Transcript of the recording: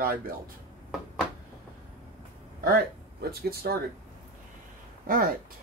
I built. Alright, let's get started. Alright,